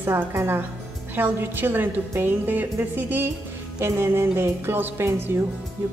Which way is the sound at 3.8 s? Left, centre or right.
Right.